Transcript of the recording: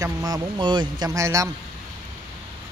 140, 125.